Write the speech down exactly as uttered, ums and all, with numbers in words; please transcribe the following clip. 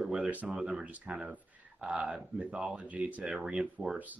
or whether some of them are just kind of uh, mythology to reinforce.